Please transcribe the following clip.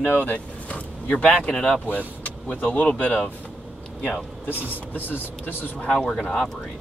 Know that you're backing it up with a little bit of, you know, this is how we're going to operate.